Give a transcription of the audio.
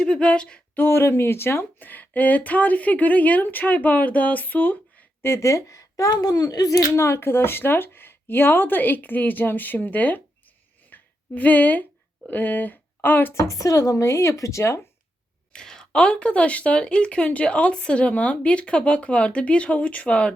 Biber doğramayacağım. Tarife göre yarım çay bardağı su dedi. Ben bunun üzerine arkadaşlar yağ da ekleyeceğim şimdi. Ve artık sıralamayı yapacağım. Arkadaşlar ilk önce alt sırama bir kabak vardı, bir havuç vardı.